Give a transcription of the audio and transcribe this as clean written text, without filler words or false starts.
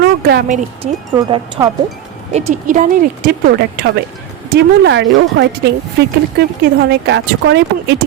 গ্রামের একটি প্রোডাক্ট হবে। এটি ইরানের একটি প্রোডাক্ট হবে। ডিমোলারিও whitening freckle cream কী ধরনের কাজ করে এবং এটি